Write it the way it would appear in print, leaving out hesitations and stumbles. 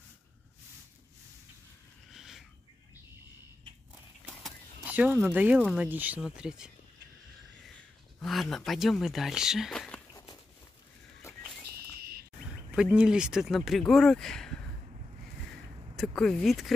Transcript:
Все, надоело на дичь смотреть. Ладно, пойдем мы дальше. Поднялись тут на пригорок. Такой вид.